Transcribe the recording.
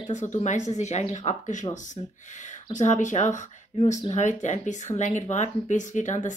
Etwas, wo du meinst, das ist eigentlich abgeschlossen. Und so habe ich auch, wir mussten heute ein bisschen länger warten, bis wir dann das